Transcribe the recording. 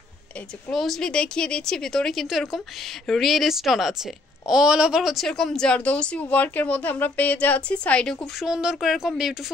এই যে ক্লোজলি দেখিয়ে দিচ্ছি, ভিতরে কিন্তু এরকম রিয়েল স্টোন আছে। অল ওভার হচ্ছে এরকম জারদৌসি ওয়ার্কের মধ্যে আমরা পেয়ে যাচ্ছি। সাইডে খুব সুন্দর করে এরকম বিউটিফুল।